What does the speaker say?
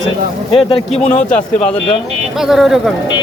তাহলে কি মনে হচ্ছে আজকের বাজারটা? বাজার ওইরকম।